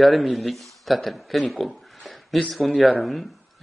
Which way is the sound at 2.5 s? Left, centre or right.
Centre.